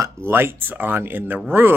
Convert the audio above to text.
Lights on in the room.